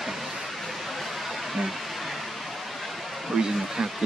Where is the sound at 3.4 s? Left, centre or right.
Centre.